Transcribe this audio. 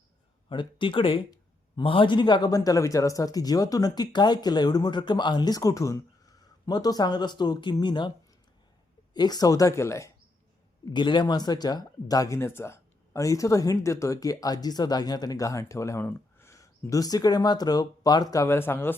आणि तिकडे महाजनी काका पण त्याला विचार असतात की जेव्हा तू नक्की काय केलं, एवढी मोठी रक्कम आणलीस कुठून? मग तो सांगत असतो की मी ना एक सौदा केलाय गेलेल्या माणसाच्या दागिन्याचा. आणि इथे तो हिंट देतोय की आजीचा दागिना त्याने गहाण ठेवलाय म्हणून. दुसरीकडे मात्र पार्थ काव्याला सांगत.